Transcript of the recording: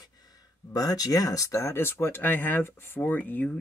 But yes, that is what I have for you